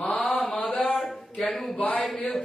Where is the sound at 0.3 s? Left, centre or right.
Left.